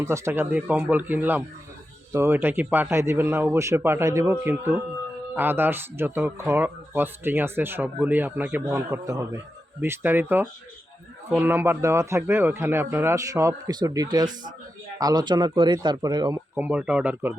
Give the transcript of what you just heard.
50 টাকা দিয়ে কম্বল কিনলাম, তো এটা কি পাঠাই দিবেন না? অবশ্যই পাঠাই দিব, কিন্তু আদার্স যত কস্টিং আছে সবগুলি আপনাকে বহন করতে হবে। বিস্তারিত ফোন নাম্বার দেওয়া থাকবে, ওইখানে আপনারা সব কিছু ডিটেলস আলোচনা করে তারপরে কম্বলটা অর্ডার করবেন।